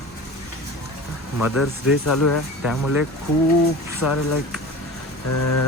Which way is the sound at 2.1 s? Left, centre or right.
Left.